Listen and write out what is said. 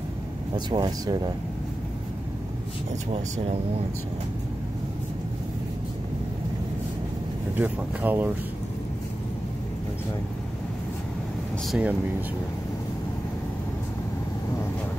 That's why I said I wanted some. They're different colors. Everything. I see them easier. Oh, I thought.